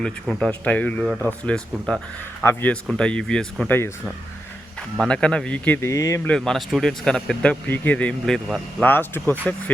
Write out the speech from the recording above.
ఇచ్చుకుంటా, స్టైల్ డ్రెస్సులు వేసుకుంటా, అవి చేసుకుంటా, ఇవి చేసుకుంటా చేస్తున్నారు. మనకన్నా వీకేది ఏం లేదు. మన స్టూడెంట్స్ కన్నా పెద్దగా పీకేది ఏం లేదు. వాళ్ళు లాస్ట్కి వస్తే.